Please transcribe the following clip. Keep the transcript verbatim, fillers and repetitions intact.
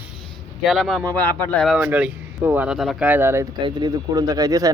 केला मग मोबाईल आपटला आहे बा मंडळी. हो, आता त्याला काय झालंय काहीतरी कुठून तर काही दिसाय.